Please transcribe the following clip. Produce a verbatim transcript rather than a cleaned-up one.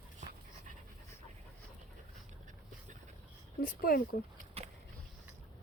На спинку.